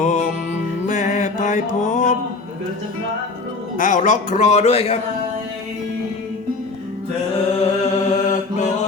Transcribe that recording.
มแม่ภัยพบ อ้าวล็อกคอด้วยครับ เธอ